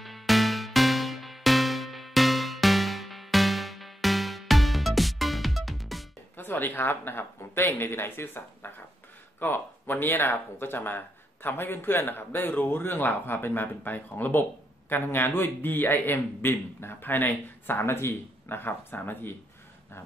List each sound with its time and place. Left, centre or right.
0.0 s music: centre
6.3 s speech: left